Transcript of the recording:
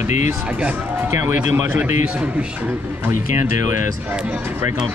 These, you can't really do much with these. What you can do is break them.